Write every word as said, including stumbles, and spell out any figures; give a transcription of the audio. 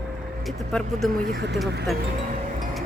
І тепер будемо їхати в аптеку.